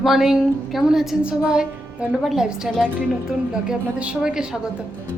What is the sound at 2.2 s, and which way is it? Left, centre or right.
A woman's voice, centre.